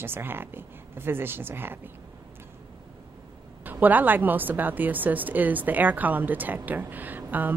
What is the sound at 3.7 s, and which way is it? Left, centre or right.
A woman's voice, right.